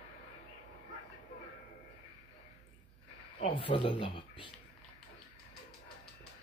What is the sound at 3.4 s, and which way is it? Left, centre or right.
Speech, centre.